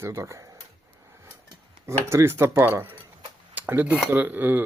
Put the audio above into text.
Отак. За 300 пара. Редуктор.